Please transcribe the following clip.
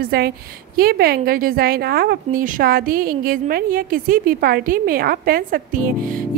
Design. ये bangle design आप अपनी शादी, इंगेजमेंट या किसी भी पार्टी में आप पहन सकती हैं।